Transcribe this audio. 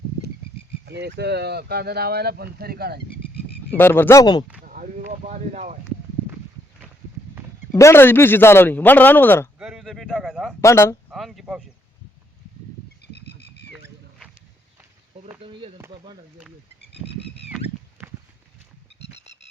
आणि कांदा लावायला पण सरी काढायची. बरं बरं, जाऊ का मग? आडवी बापा आली लावाय. बँडराची पिशवी चालवली, भांडार आणू का जरा? गरीबचं बी टाकायचा. भांडार. आणखी पावशे. खोबरं कमी घ्यायचं, भांडार घे.